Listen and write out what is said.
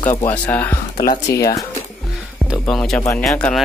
Buka puasa. Telat sih ya untuk pengucapannya karena